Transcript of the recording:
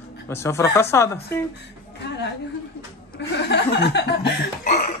Vai ser uma fracassada. Sim. Caralho.